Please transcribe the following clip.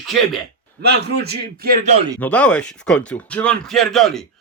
Ciebie. Ma klucz i pierdoli. No dałeś w końcu. Czy on pierdoli?